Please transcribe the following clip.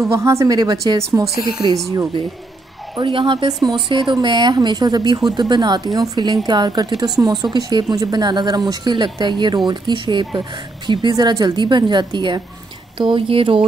तो वहाँ से मेरे बच्चे समोसे के क्रेज़ी हो गए। और यहाँ पे समोसे तो मैं हमेशा जब भी खुद बनाती हूँ, फिलिंग तैयार करती हूँ, तो समोसों की शेप मुझे बनाना ज़रा मुश्किल लगता है। ये रोल की शेप फिर भी ज़रा जल्दी बन जाती है। तो ये रोल।